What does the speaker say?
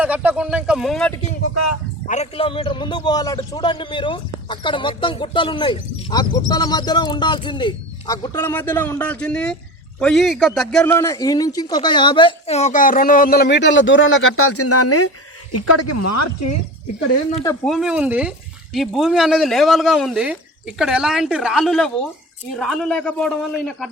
కట్టకుండా ఇంకా ముంగటికి ఇంకొక అర కిలోమీటర్ ముందుకు పోవాలి. అటు చూడండి మీరు, అక్కడ మొత్తం గుట్టలు ఉన్నాయి. ఆ గుట్టల మధ్యలో ఉండాల్సింది, ఆ గుట్టల మధ్యలో ఉండాల్సింది పోయి ఇంకా దగ్గరలోనే ఈ నుంచి ఇంకొక 50 ఒక 200 మీటర్ల దూరంలో కట్టాల్సిన దాన్ని ఇక్కడికి మార్చి, ఇక్కడ ఏంటంటే భూమి ఉంది, ఈ భూమి అనేది లేవల్గా ఉంది, ఇక్కడ ఎలాంటి రాళ్ళు లేవు. ఈ రాళ్ళు లేకపోవడం వల్ల ఈయన.